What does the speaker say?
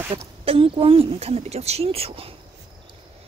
个灯光你们看得比较清楚。